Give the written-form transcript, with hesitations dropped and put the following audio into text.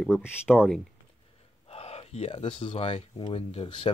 We're starting. Yeah, this is why Windows 7.